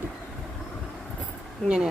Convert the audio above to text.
ഇങ്ങനെ.